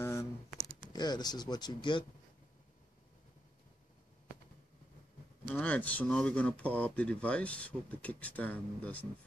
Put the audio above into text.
And yeah, this is what you get. Alright, so now we're gonna power up the device. Hope the kickstand doesn't